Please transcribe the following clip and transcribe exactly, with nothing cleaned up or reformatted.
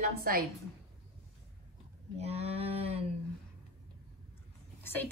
Lang side. Yan. Sa